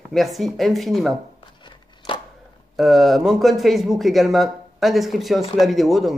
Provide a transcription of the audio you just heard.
Merci infiniment. Mon compte Facebook également en description sous la vidéo, donc.